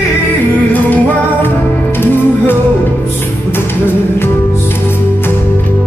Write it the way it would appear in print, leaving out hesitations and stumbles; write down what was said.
The one who hopes for the best.